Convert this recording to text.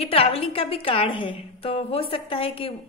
ये ट्रैवलिंग का भी कार्ड है, तो हो सकता है कि।